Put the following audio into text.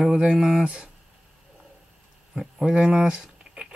ようございます。おはようございます。